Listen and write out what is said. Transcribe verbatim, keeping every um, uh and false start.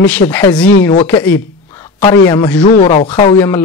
مشهد حزين وكئيب، قرية مهجورة وخاوية من.